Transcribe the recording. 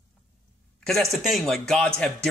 Because that's the thing, like, gods have